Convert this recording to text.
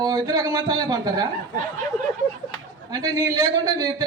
ఇద్దరు ఒక మంచాలనే పంటారా? అంటే నేను లేకుండా మీ ఇద్దరు.